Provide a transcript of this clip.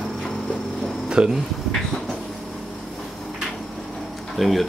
Turn. Then we